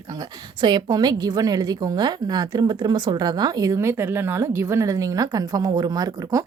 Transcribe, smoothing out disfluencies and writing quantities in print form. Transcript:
So எப்போவுமே given எழுதிக்கோங்க. நான் திரும்ப திரும்ப சொல்கிறது தான், எதுவுமே தெரிலனாலும் கிவன் எழுதுனீங்கன்னா கன்ஃபார்மாக ஒரு மார்க் இருக்கும்.